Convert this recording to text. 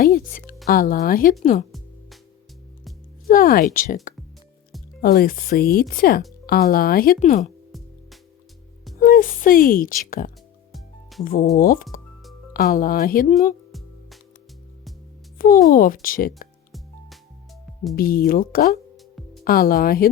Заєць, а лагідно зайчик. Лисиця, а лагідно лисичка. Вовк, а лагідно вовчик. Білка, а лагідно.